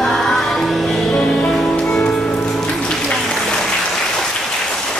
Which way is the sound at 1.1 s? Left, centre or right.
Centre.